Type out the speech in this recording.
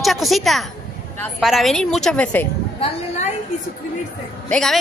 Muchas cositas para venir muchas veces. Darle like y suscribirse. Venga, venga.